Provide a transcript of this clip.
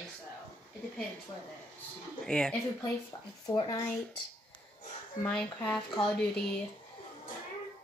So it depends what it is. Yeah. If we play Fortnite, Minecraft, Call of Duty.